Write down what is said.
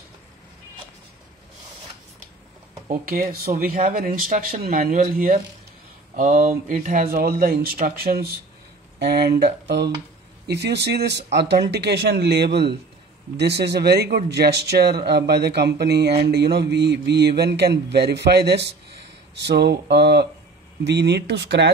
Okay, so we have an instruction manual here. It has all the instructions, and if you see this authentication label, this is a very good gesture by the company, and you know, we even can verify this. So we need to scratch.